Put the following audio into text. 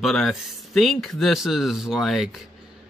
But I think this is like